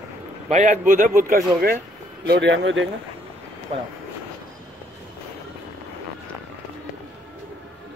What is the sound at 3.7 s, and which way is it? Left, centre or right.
Speech, right.